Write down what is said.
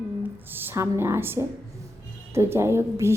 সামনে আসে। তো যাই হোক।